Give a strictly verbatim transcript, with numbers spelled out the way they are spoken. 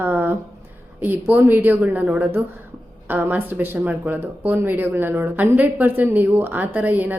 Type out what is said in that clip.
ಈ ಪೋರ್ನ್ ವಿಡಿಯೋಗಳನ್ನ ನೋಡೋದು, ಮಾಸ್ಟರ್ಬೇಷನ್ ಮಾಡ್ಕೊಳ್ಳೋದು, ಪೋರ್ನ್ ವಿಡಿಯೋಗಳನ್ನ ನೋಡೋದು. ಹಂಡ್ರೆಡ್ ಪರ್ಸೆಂಟ್ ನೀವು ಆ ಥರ ಏನಾದ್ರು.